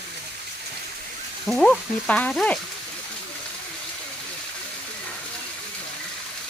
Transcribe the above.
โอ้มีปลาด้วย